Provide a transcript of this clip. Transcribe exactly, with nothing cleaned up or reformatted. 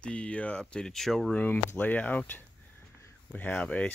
The uh, updated showroom layout. We have a